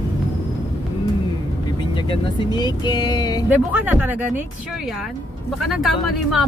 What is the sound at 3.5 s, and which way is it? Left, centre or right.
Speech, centre.